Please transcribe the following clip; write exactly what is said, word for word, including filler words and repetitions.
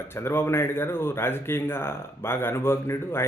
చంద్రబాబు నాయుడు గారు రాజకీయంగా బాగా అనుభవజ్ఞుడు. ఆయన.